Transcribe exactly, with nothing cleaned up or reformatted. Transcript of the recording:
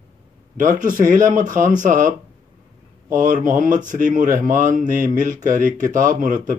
Doctor Suhail Ahmad Khan साहब और मोहम्मद सलीमुर रहमान ने मिलकर एक किताब मुरत्तब।